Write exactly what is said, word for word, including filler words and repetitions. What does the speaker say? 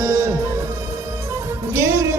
Gir.